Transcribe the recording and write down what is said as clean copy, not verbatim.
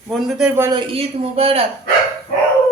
বন্ধুদের বলো ঈদ মুবারক।